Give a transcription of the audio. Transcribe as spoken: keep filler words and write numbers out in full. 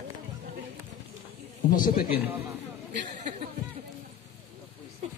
Masa takin.